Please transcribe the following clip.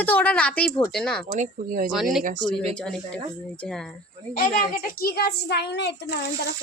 তো ওরা রাতেই ফোটে না? অনেক কুড়ি হয়েছে। অনেক কুড়ি হয়েছে, অনেকটা কুড়ি হয়েছে, হ্যাঁ। এই দেখ, এটা কি গাছ জানি না, এটা নয়নতারা।